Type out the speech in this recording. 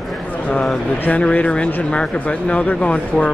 The generator engine market, but no, they're going for